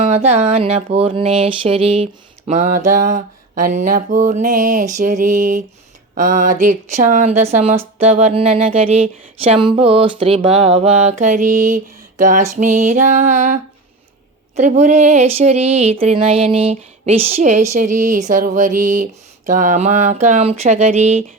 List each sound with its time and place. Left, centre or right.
0.0 s speech: right